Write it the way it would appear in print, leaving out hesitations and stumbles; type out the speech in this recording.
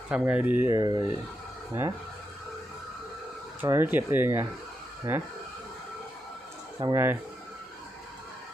ทำไงดีเอ่ย นะ ทำไมไม่เก็บเองอะ ฮะ ทำไง